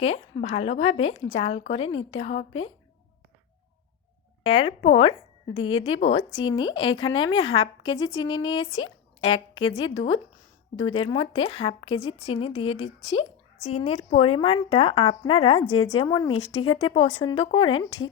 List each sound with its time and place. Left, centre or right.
0.0 s speech: left
4.5 s speech: left
5.5 s speech: left
6.4 s speech: centre
8.7 s speech: left
10.8 s speech: left